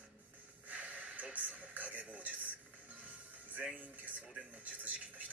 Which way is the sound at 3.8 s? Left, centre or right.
Right.